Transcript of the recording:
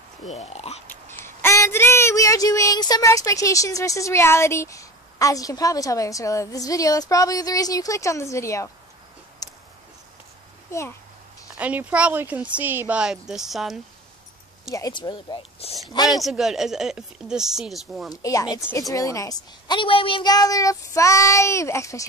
Yeah. And today we are doing summer expectations versus reality. As you can probably tell by the title of this video, that's probably the reason you clicked on this video. Yeah. And you probably can see by the sun. Yeah, it's really bright. But it's a good, this seat is warm. Yeah, it's really nice. Anyway, we have gathered up 5 expectations.